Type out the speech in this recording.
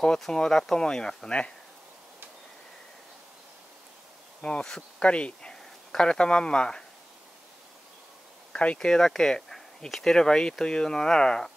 好都合だと思いますね。もうすっかり枯れたまんま塊茎だけ生きてればいいというのなら。